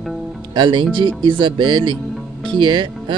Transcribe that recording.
Além de Isabelle, que é a